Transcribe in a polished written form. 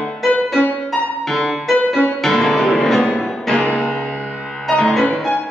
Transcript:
(no speech)